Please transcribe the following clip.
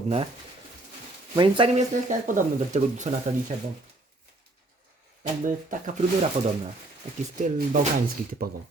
Moim zdaniem jest nawet podobny do tego Dušana Tadicia, bo jakby taka fryzura podobna. Taki styl bałkański typowo.